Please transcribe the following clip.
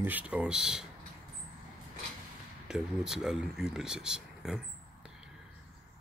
Nicht aus der Wurzel allen Übels ist. Ja?